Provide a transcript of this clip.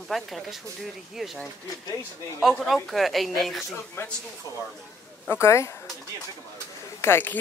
Ontbijtcrackers, hoe duur die hier zijn. Deze dingen. Ook 1,19. Ook met stoelverwarming. Oké. En die heb ik hem ook. Kijk, hier.